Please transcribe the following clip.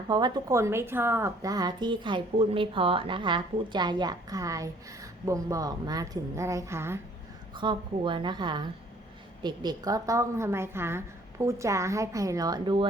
เพราะว่าทุกคนไม่ชอบนะคะ ที่ใครพูดไม่เพราะนะคะ พูดจาหยาบคาย บ่งบอกมาถึงอะไรคะ ครอบครัวนะคะ เด็กๆก็ต้องทำไมคะ พูดจาให้ไพเราะด้วย